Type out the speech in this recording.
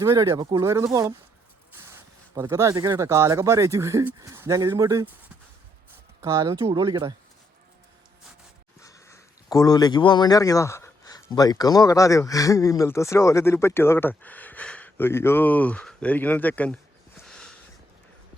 പരിപാടി. അപ്പോൾ കുളു വരെ ഒന്ന് പോകണം. പതുക്കെ താഴത്തേക്ക് കേട്ടോ. കാലൊക്കെ പരയിച്ചു. ഞങ്ങൾ പോയിട്ട് കാലൊന്ന് ചൂട് കൊള്ളിക്കട്ടെ. കുളുവിലേക്ക് പോകാൻ വേണ്ടി ഇറങ്ങിയതാ. ബൈക്ക് നോക്കട്ടെ ആദ്യം. ഇന്നലത്തെ സ്ലോയിലെന്തെങ്കിലും പറ്റിയോ നോക്കട്ടെ. അയ്യോ, ഇരിക്കണ ചെക്കൻ.